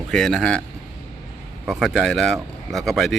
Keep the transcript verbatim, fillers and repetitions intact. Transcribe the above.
เคนะฮะ พอเข้าใจแล้วเราก็ไปที่